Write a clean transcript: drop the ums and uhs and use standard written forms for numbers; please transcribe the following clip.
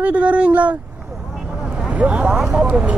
வீட்டுக்கு வருவீங்களா?